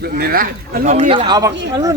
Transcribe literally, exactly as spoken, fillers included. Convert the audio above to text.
นี่ละเอาบัก